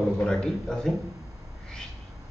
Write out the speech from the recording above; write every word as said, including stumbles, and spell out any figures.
Por aquí, así.